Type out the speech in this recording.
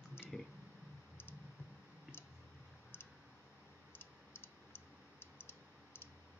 Okay.